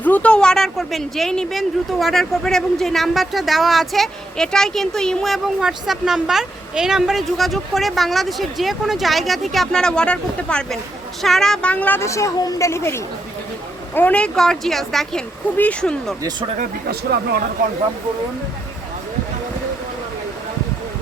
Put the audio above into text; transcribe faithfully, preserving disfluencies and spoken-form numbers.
দ্রুত অর্ডার করবেন, যেই নেবেন দ্রুত অর্ডার করবেন এবং যে নাম্বারটা দেওয়া আছে এটাই কিন্তু ইমো এবং হোয়াটসঅ্যাপ নাম্বার। এই নাম্বারে যোগাযোগ করে বাংলাদেশের যে কোনো জায়গা থেকে আপনারা অর্ডার করতে পারবেন। সারা বাংলাদেশে হোম ডেলিভারি। অনেক গর্জিয়াস, দেখেন খুবই সুন্দর। দেড়শো টাকা বিকাশ করে আপনি অর্ডার কনফার্ম করুন।